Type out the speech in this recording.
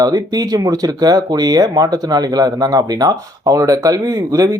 அதாவது பிஜி முடிச்சிருக்க கூடிய மாற்றுத்திறனாளிகளாக இருந்தாங்க அப்படின்னா அவங்களோட கல்வி உதவி.